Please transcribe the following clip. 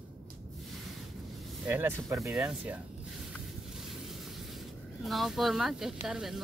Es la supervivencia. No, por más que escarbe, no.